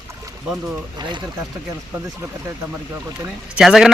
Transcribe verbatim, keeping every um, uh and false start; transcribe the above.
ಬಂದು ರೈತರ ಕಷ್ಟಕ್ಕೆ ಸ್ಪಂದಿಸಬೇಕಂತೇಳಿ ತಮ್ಮಲ್ಲಿ ಕೇಳ್ಕೊತೀನಿ. ಶಾಸಕರ.